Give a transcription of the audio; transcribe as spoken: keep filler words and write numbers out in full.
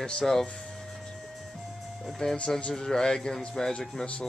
Yourself. Advanced Dungeons and Dragons, Magic Missile.